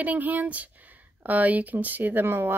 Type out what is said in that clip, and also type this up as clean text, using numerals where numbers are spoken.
Hands. You can see them a lot.